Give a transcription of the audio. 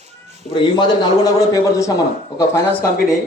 ఇప్పుడు ఈ మాదిరి నల్గొండ కూడా పేపర్ చూసాం మనం. ఒక ఫైనాన్స్ కంపెనీ.